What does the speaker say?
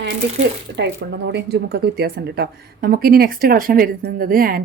ആൻറ്റിക്ക് type ഉണ്ട്, ഒന്നുകൂടി ജുമുക്കൊക്കെ വ്യത്യാസമുണ്ട് കേട്ടോ. നമുക്കിനി നെക്സ്റ്റ് കളക്ഷൻ വരുന്നത്.